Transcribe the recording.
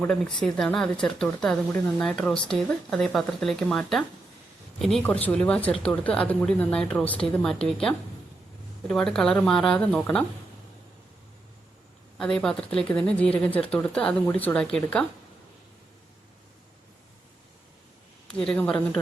കൂടെ മിക്സ് ചെയ്താണ് അത് ചേർത്ത് കൊടുത്ത് അതും കൂടി നന്നായിട്ട് റോസ്റ്റ് ചെയ്ത് അതേ പാത്രത്തിലേക്ക് മാറ്റാം. ഇനി കുറച്ച് ഉലുവ ചേർത്ത് കൊടുത്ത് അതും കൂടി നന്നായിട്ട് റോസ്റ്റ് ചെയ്ത് മാറ്റി വയ്ക്കാം. ഒരുപാട് കളർ മാറാതെ നോക്കണം. അതേ പാത്രത്തിലേക്ക് തന്നെ ജീരകം ചേർത്ത് കൊടുത്ത് അതും കൂടി ചൂടാക്കിയെടുക്കാം. ജീരകം വറന്നിട്ടുണ്ട്.